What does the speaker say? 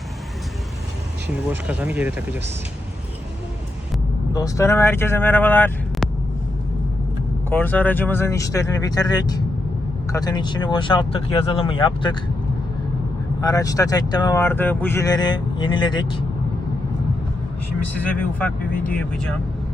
Şimdi boş kazanı geri takacağız. Dostlarım, herkese merhabalar. Corsa aracımızın işlerini bitirdik. Katın içini boşalttık, yazılımı yaptık. Araçta tekleme vardı, bujileri yeniledik. Şimdi size bir ufak bir video yapacağım.